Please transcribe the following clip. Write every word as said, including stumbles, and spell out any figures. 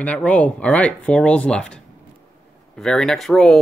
That roll. All right, four rolls left. Very next roll.